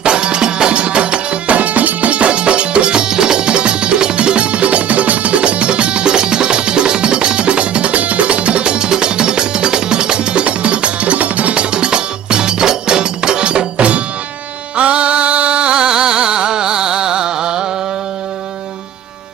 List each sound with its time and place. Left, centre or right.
0.0 s music: right
1.5 s music: right; by 17.7 s centre